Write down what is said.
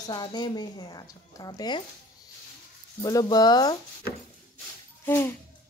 बरसाने में है आज। कहाँ पे है? बोलो ब है।